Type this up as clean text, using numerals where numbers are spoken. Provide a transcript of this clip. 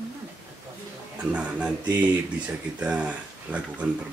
Nah, nanti bisa kita lakukan.